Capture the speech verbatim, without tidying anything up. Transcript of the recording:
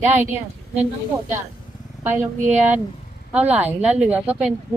ได้เนี่ย เงินทั้งหมดอ่ะ ไปโรงเรียนเท่าไหร่แล้วเหลือก็เป็นทุน